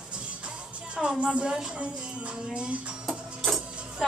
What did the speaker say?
Oh, my brush, I'm sorry.